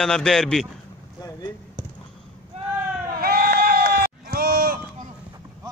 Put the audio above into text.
Al derby.